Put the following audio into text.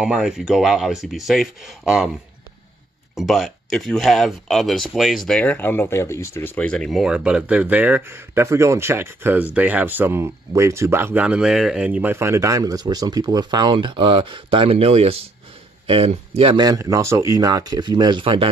Walmart. If you go out, obviously be safe. But if you have other displays there, I don't know if they have the Easter displays anymore, but if they're there, definitely go and check, because they have some Wave 2 Bakugan in there, and you might find a diamond. That's where some people have found Diamond Nillious. And yeah, man, and also Enoch. If you manage to find